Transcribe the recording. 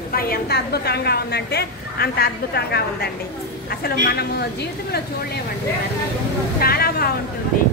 ఎంత అద్భుతంగా ఉందంటే అంత అద్భుతంగా ఉందండి. అసలు మనము జీవితంలో చూడలేమండి ఇవన్నీ. చాలా బాగుంటుంది.